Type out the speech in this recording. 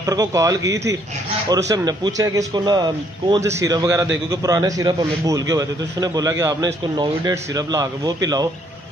Doctor को call की थी और उससे हमने पूछा कि इसको ना कौन से सिरप वगैरह दे, क्योंकि पुराने सिरप हमें भूल गए हुए थे। तो उसने बोला कि आपने इसको नोविडेट सिरप ला के वो पिलाओ।